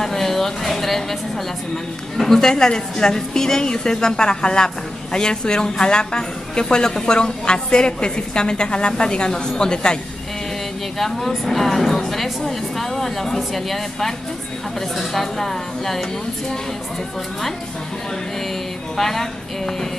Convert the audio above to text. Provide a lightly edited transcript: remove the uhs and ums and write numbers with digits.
Alrededor de 3 veces a la semana. Ustedes las despiden y ustedes van para Jalapa. Ayer estuvieron en Jalapa. ¿Qué fue lo que fueron a hacer específicamente a Jalapa? Díganos con detalle. Llegamos al Congreso del Estado, a la Oficialía de Partes, a presentar la denuncia formal para